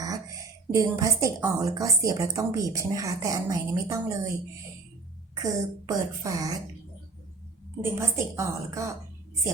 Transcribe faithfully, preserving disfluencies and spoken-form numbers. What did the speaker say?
ดึงพลาสติกออกแล้วก็เสียบแล้วต้องบีบใช่ไหมคะ แต่อันใหม่เนี่ยไม่ต้องเลย คือเปิดฝา ดึงพลาสติกออกแล้วก็เสียบ